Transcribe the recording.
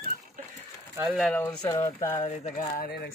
Ala, naunsa naman tayo ni tagaan.